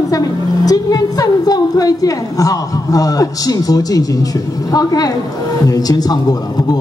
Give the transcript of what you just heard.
今天郑重推荐。好，幸福进行曲。 OK。也以前唱过了，不过。